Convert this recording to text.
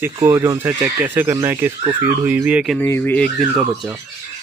इसको जो है चेक कैसे करना है कि इसको फीड हुई हुई है कि नहीं हुई। एक दिन का बच्चा।